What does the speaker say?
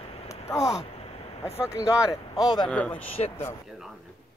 Oh, I fucking got it. Oh, that hurt like shit though. Get it on there.